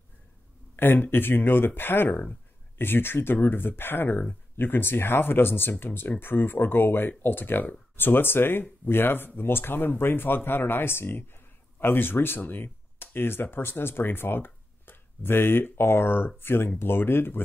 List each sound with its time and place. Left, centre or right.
0.7 s speech: left